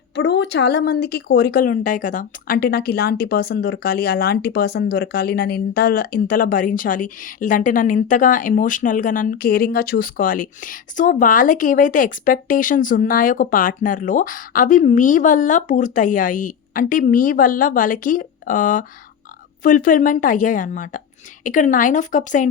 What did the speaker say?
ఇప్పుడు చాలామందికి కోరికలు ఉంటాయి కదా! అంటే నాకు ఇలాంటి పర్సన్ దొరకాలి, అలాంటి పర్సన్ దొరకాలి, నన్ను ఇంతలా భరించాలి, లేదంటే నన్ను ఇంతగా ఎమోషనల్గా నన్ను కేరింగ్గా చూసుకోవాలి. సో, వాళ్ళకి ఏవైతే ఎక్స్పెక్టేషన్స్ ఉన్నాయో ఒక పార్ట్నర్లో, అవి మీ వల్ల పూర్తయ్యాయి. అంటే మీ వల్ల వాళ్ళకి ఫుల్ఫిల్మెంట్ అయ్యాయి అన్నమాట. ఇక్కడ nine of cups.